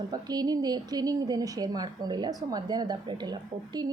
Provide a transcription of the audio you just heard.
ಸ್ವಲ್ಪ ಕ್ಲೀನಿಂಗ್ದೇನು ಶೇರ್ ಮಾಡ್ಕೊಂಡಿಲ್ಲ. ಸೊ ಮಧ್ಯಾಹ್ನದ ಅಪ್ಡೇಟ್ ಎಲ್ಲ ಕೊಟ್ಟಿನಿ.